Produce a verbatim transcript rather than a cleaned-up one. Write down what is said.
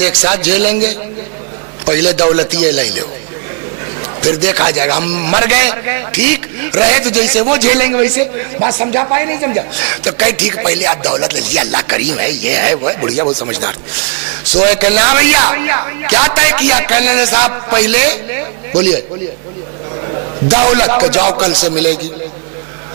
एक साथ झेलेंगे, पहले दौलती ले लो, फिर देखा जाएगा। हम मर गए ठीक रहे तो जैसे वो झेलेंगे वैसे। बात समझा पाए नहीं समझा? तो कहे ठीक पहले आप दौलत ले लीजिए, अल्लाह करीम है, ये है वो है। बुढ़िया बहुत समझदार। सोए कहना भैया क्या तय किया? कहने साहब पहले बोलिए दौलत का जाओ कल से मिलेगी।